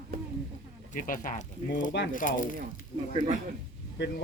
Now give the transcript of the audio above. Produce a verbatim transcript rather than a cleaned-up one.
มีปราสาท หมู่บ้านเก่า เป็นวัด เป็น